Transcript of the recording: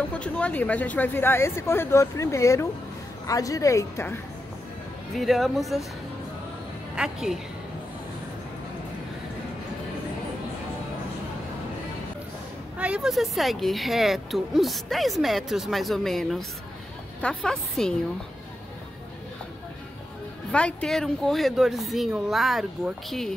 Continua ali, mas a gente vai virar esse corredor primeiro à direita. Viramos aqui. Aí você segue reto, uns 10 metros mais ou menos. Tá facinho. Vai ter um corredorzinho largo aqui.